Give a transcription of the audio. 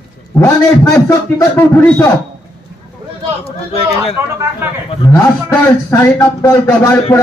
185 চাওক, টিকটবোৰ খুলি চাওক। লাষ্টৰ 4 নম্বৰ ডবাৰ পৰা।